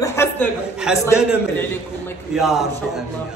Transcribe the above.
حسدانا حسدانا عليكم. يا ربي امين.